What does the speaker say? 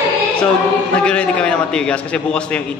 So, nag-ready kami ng materials kasi bukas na yung.